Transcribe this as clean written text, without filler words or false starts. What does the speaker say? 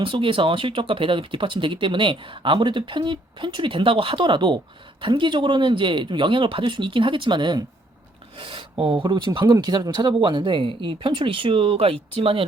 속에서 실적과 배당이 뒷받침되기 때문에 아무래도 편출이 된다고 하더라도 단기적으로는 이제 좀 영향을 받을 수는 있긴 하겠지만은, 그리고 지금 방금 기사를 좀 찾아보고 왔는데 이 편출 이슈가 있지만.